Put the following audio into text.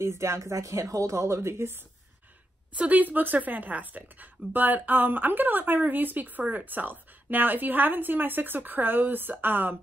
These down because I can't hold all of these. So these books are fantastic, but I'm gonna let my review speak for itself. Now, if you haven't seen my Six of Crows